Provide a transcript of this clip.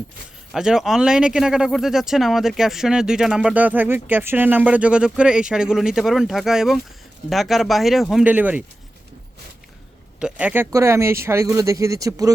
আর যারা অনলাইনে কেনাকাটা করতে যাচ্ছেন, আমাদের ক্যাপশনে দুইটা নাম্বার দেওয়া থাকবে, ক্যাপশনের নাম্বারে যোগাযোগ করে এই শাড়িগুলো নিতে পারবেন ঢাকা এবং ঢাকার বাইরে হোম ডেলিভারি। তো এক এক করে আমি এই শাড়িগুলো দেখিয়ে দিচ্ছি পুরো।